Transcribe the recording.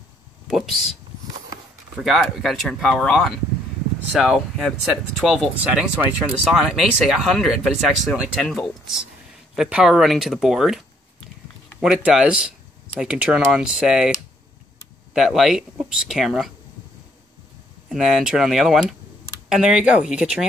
Whoops. Forgot, we gotta turn power on. So, I have it set at the 12 volt setting, so when I turn this on, it may say 100, but it's actually only 10 volts. But power running to the board. What it does is I can turn on, say, that light. Whoops, camera. And then turn on the other one. And there you go, you get your